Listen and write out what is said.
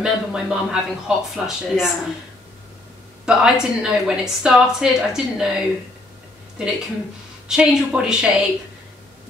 Remember my mum having hot flushes. Yeah. But I didn't know when it started. I didn't know that it can change your body shape.